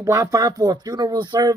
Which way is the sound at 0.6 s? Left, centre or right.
Right.